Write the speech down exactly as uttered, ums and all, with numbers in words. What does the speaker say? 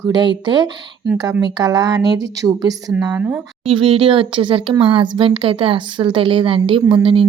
గుడి అయితే ఇంకా మీకు అలా అనేది చూపిస్తున్నాను. ఈ వీడియో వచ్చేసరికి మా హస్బెండ్కి అయితే అస్సలు తెలియదండి. ముందు నేను.